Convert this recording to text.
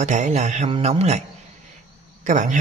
Có thể là hâm nóng lại. Các bạn.